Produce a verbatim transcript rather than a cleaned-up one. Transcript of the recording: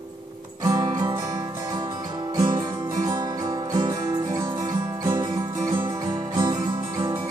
(no speech)